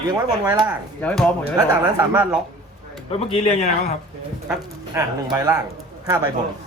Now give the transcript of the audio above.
เรียงไว้บนไว้ล่าง ยังไม่พร้อมผมยังไม่ และจากนั้นสามารถล็อก เฮ้ยเมื่อกี้เรียงยังไงบ้างครับ ครับอ่ะหนึ่งใบล่างห้าใบบน